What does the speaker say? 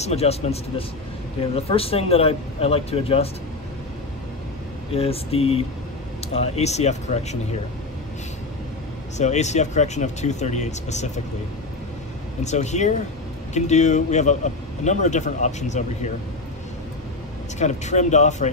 Some adjustments to this data. The first thing that I like to adjust is the ACF correction here. So ACF correction of 238 specifically. And so here we have a number of different options over here. It's kind of trimmed off right